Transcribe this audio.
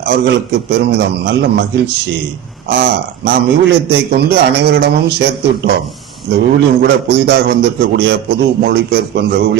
அவர்களுக்கு பெருமிதம், நல்ல மகிழ்ச்சி. நாம் விவிலியத்தை கொண்டு அனைவரிடமும் சேர்த்து விட்டோம். இந்த விவிலியம் கூட புதிதாக வந்திருக்கக்கூடிய பொது மொழிபெயர்ப்பு என்ற விவிலியம்.